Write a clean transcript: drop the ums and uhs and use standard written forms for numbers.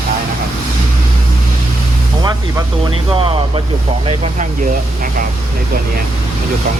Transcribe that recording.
ท้ายนะครับ ผมว่า4ประตูนี้ก็บรรจุของได้ค่อนข้างเยอะนะครับ ในตัวนี้บรรจุของ